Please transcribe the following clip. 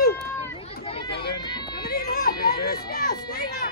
Coming in hot, baby. Let's go. Stay hot.